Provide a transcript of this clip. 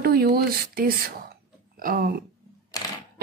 To use this.